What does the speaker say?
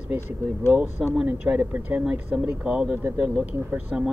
Basically roll someone and try to pretend like somebody called or that they're looking for someone.